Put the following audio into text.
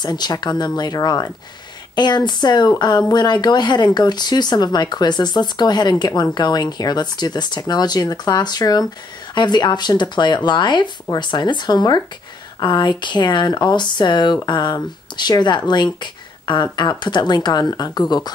And check on them later on. And so when I go ahead and go to some of my quizzes, let's go ahead and get one going here. Let's do this technology in the classroom. I have the option to play it live or assign as homework. I can also share that link out, put that link on Google.